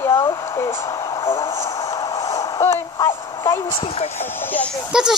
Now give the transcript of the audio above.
Dus, kom maar. Hoi. Hi, kan je misschien kort voorstellen? Ja, Dat was.